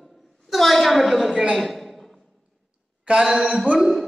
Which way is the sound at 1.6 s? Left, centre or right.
Centre.